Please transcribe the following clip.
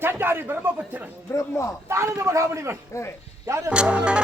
சஞ்சாரி பிரம்மபுத்திரன். பிரம்மா. நாரத மகாமுனிவன். யாரு?